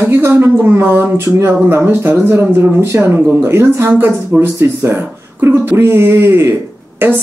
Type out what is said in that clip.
자기가 하는 것만 중요하고 나머지 다른 사람들을 무시하는 건가, 이런 상황까지도 볼 수도 있어요. 그리고 우리